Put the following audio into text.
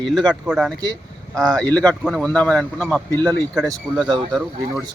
ఇల్లు కట్టుకోవడానికి, ఇల్లు కట్టుకొని ఉందామని అనుకున్నా. మా పిల్లలు ఇక్కడే స్కూల్లో చదువుతారు, గ్రీన్వుడ్.